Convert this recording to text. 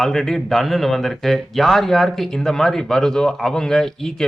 Already டன்னு வந்திருக்கு. யார் யாருக்கு இந்த மாதிரி வருதோ அவங்க.